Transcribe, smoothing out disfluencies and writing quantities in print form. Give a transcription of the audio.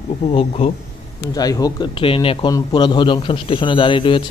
উপভোগ্য। যাই হোক, ট্রেন এখন পোড়াদহ জংশন স্টেশনে দাঁড়িয়ে রয়েছে।